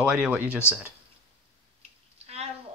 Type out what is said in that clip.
Idea what you just said.